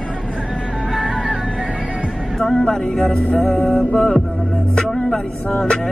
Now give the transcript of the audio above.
Somebody gotta step up, and somebody somewhere.